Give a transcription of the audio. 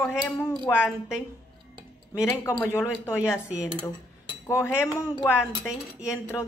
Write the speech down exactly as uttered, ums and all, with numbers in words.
Cogemos un guante, miren cómo yo lo estoy haciendo. Cogemos un guante y introducimos.